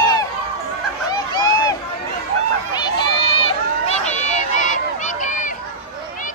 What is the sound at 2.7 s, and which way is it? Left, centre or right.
Run, centre.